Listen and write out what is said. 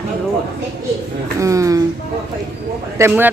แต่เมื่อ